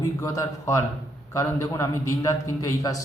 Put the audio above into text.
অভিজ্ঞতার ফল। কারণ দেখুন, আমি দিনরাত কিন্তু এই কাজ।